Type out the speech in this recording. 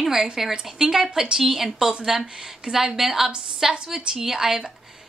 January favorites. I think I put tea in both of them because I've been obsessed with tea. I've